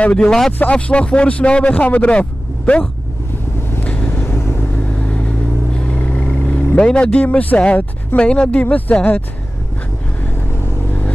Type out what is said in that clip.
Hebben die laatste afslag voor de snelweg gaan we eraf. Toch? Mee naar Diemen Zuid, mee naar Diemen Zuid.